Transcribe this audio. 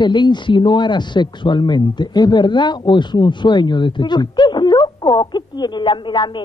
Le insinuara sexualmente. ¿Es verdad o es un sueño de este chico? Pero usted es loco, ¿qué tiene la mente?